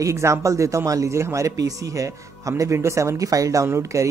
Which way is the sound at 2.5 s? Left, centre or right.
Right.